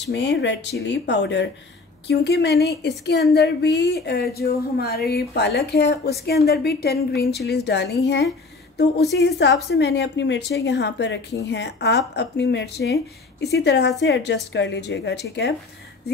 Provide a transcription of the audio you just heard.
में red chilli powder, क्योंकि मैंने इसके अंदर भी जो हमारी पालक है उसके अंदर भी 10 ग्रीन चिलीज़ डाली हैं, तो उसी हिसाब से मैंने अपनी मिर्चें यहाँ पर रखी हैं। आप अपनी मिर्चें इसी तरह से एडजस्ट कर लीजिएगा, ठीक है।